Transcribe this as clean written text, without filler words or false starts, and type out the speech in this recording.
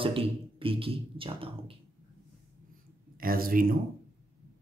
B की ज़्यादा होगी। As we know.